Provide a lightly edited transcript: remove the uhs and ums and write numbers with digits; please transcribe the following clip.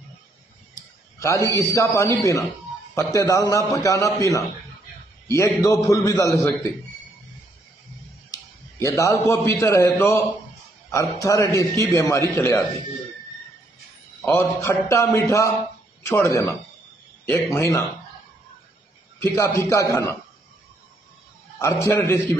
खाली इसका पानी पीना, पत्ते डालना, पकाना, पीना। एक दो फूल भी डाल सकते। ये दाल को पीते रहे तो अर्थराइटिस की बीमारी चले आती। और खट्टा मीठा छोड़ देना एक महीना, फीका फीका खाना, अर्थराइटिस की।